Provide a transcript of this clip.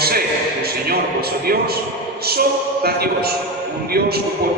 Konosé ku Señor boso Dios so ta Dios, un Dios ku por.